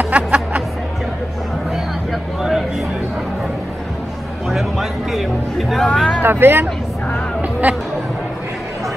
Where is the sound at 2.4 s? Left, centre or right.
Centre.